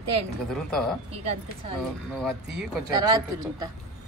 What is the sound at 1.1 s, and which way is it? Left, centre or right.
Speech, centre.